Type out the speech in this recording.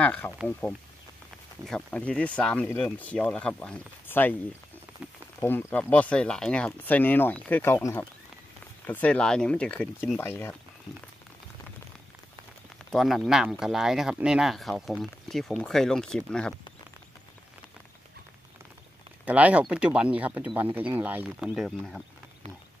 ข้าวของผม นี่ครับ อาทิตย์ที่ 3 นี่เริ่มเขียวแล้วครับ ใส่อีก ผมก็บ่ใส่หลายนะครับ ใส่น้อยๆ คือเก่านะครับ ถ้าใส่หลายเนี่ยมันจะขึ้นกินใบครับ ตอนนั้นน้ำก็หลายนะครับ ในนาข้าวผมที่ผมเคยลงคลิปนะครับ ก็หลายเท่าปัจจุบันนี้ครับ ปัจจุบันก็ยังหลายอยู่เหมือนเดิมนะครับ นี่